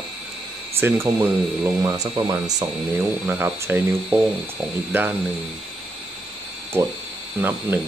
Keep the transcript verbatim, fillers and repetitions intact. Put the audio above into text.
เส้นข้อมือลงมาสักประมาณสองนิ้วนะครับใช้นิ้วโป้งของอีกด้านหนึ่ง กดนับหนึ่ง